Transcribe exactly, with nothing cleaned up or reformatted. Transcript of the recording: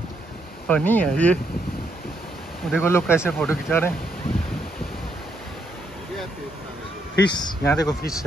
Funny है ये। वो देखो लोग कैसे फोटो खिंचा रहे हैं। फिश, यहाँ देखो फिश।